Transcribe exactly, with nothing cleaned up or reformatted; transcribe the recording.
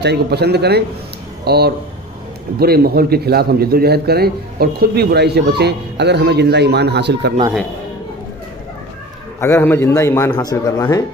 अच्छाई को पसंद करें और बुरे माहौल के ख़िलाफ़ हम जद्दोजहद करें और ख़ुद भी बुराई से बचें। अगर हमें ज़िंदा ईमान हासिल करना है, अगर हमें ज़िंदा ईमान हासिल करना है।